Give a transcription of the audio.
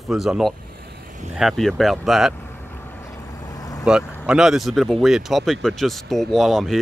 Are not happy about that. But I know this is a bit of a weird topic, but just thought while I'm here,